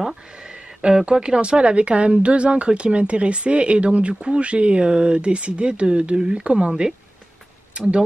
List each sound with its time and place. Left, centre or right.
0.8 s speech: right